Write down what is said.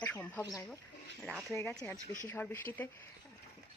সম্ভব নয় গো, রাত হয়ে গেছে, আজ বেশি ঝড় বৃষ্টিতে।